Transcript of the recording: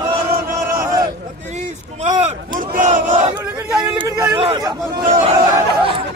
नीतीश कुमार मुर्दाबाद।